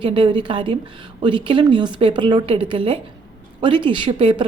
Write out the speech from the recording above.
ഒരു കാര്യം, ഒരിക്കലും ന്യൂസ് പേപ്പറിലോട്ട് എടുക്കല്ലേ. ഒരു ടിഷ്യൂ പേപ്പർ.